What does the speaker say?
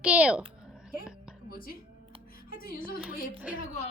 깨요. 그 뭐지? 하여튼 윤서도 뭐 예쁘게 하고.